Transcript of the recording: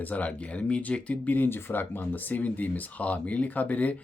Zarar gelmeyecektir. Birinci fragmanda sevindiğimiz hamilelik haberi.